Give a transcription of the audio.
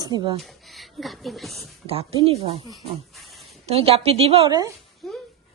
নিবা? গাপি মাছ। গাপি নিবা? তুমি গাপি দিবা ওরে?